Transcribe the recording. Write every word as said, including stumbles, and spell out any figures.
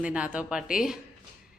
నాతో పాటు.